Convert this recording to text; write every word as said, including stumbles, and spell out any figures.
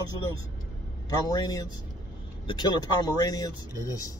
Are those? Pomeranians? The killer Pomeranians? They're just.